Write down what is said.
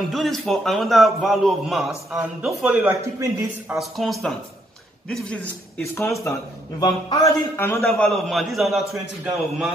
Do this for another value of mass, and don't forget you are keeping this as constant. This is constant. If I'm adding another value of mass, this is another 20 gram of mass.